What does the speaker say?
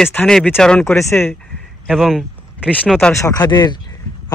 স্থানে বিচরণ করেছে এবং কৃষ্ণ তার সখাদের।